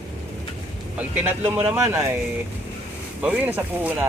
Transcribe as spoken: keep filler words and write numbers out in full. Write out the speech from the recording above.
Pag tinatlo mo naman ay bawi na sa puhunan.